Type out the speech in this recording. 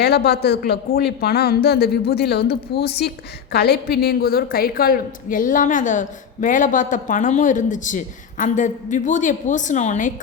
வேலை பார்த்ததுக்குள்ள கூலி பணம் வந்து அந்த விபூதியில் வந்து பூசி களைப்பு நீங்குவதோடு கை கால் எல்லாமே அந்த வேலை பார்த்த பணமும் இருந்துச்சு. அந்த விபூதியை பூசினோடனே.